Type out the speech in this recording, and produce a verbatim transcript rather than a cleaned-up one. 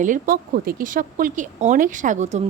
পক্ষ থেকে সকলকে অনেক স্বাগতম।